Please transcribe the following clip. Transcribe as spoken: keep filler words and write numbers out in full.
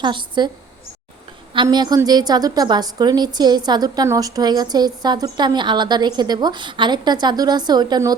আসছে। আমি এখন যে চাদরটা বাস করে নিচ্ছি, এই চাদরটা নষ্ট হয়ে গেছে, এই চাদরটা আমি আলাদা রেখে দেব। আরেকটা চাদর আছে, ওইটা।